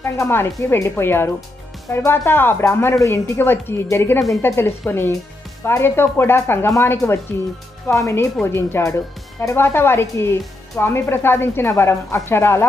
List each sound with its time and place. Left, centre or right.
0.0 s speech: left